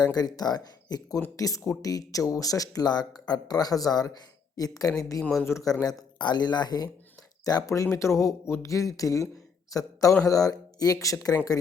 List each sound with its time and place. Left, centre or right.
0.0 s speech: left
5.5 s speech: centre
6.1 s speech: left
7.4 s speech: left